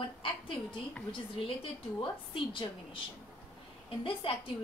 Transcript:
One activity which is related to a seed germination. In this activity,